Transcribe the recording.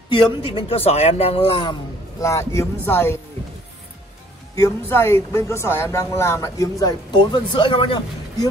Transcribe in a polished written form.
Yếm thì bên cơ sở em đang làm là yếm dày. Yếm dày bên cơ sở em đang làm là yếm dày 4,5 phân các bác nhá. Yếm.